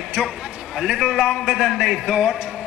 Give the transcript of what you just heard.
It took a little longer than they thought.